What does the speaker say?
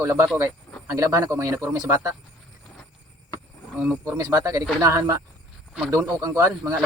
Laba ko kay ang gilabhan ako mga uniforme sa bata. Mga uniforme sa bata kay di ko ganahan magdunok ang kuan mga.